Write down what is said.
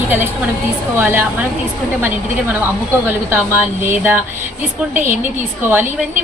ఈ కలెక్షన్ మనం తీసుకోవాలా, మనం తీసుకుంటే మన ఇంటి దగ్గర మనం అమ్ముకోగలుగుతామా లేదా, తీసుకుంటే ఎన్ని తీసుకోవాలి, ఇవన్నీ.